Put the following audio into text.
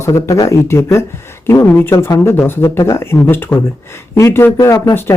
10,000 টাকা ইটিএফে কিংবা মিউচুয়াল ফান্ডে 10,000 টাকা ইনভেস্ট করবেন। ইটিএফে আপনার।